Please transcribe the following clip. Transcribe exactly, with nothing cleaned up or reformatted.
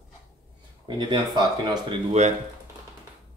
Quindi abbiamo fatto i nostri due.